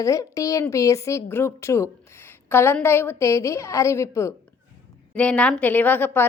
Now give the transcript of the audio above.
TNPSC group 2 கலந்தாய்வு தேதி அறிவிப்பு. இதை நாம் தெளிவாக.